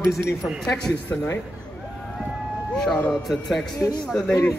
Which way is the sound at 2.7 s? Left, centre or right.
Centre.